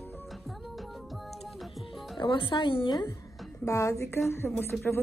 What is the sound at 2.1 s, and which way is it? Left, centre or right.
Speech, left.